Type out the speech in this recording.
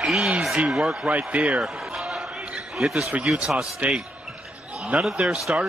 Easy work right there. Get this for Utah State. None of their starters.